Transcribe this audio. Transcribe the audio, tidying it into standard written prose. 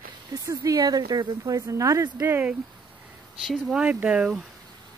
This is the other Durban Poison. Not as big. She's wide though.